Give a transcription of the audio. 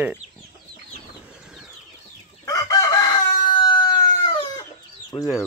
Ôi giời.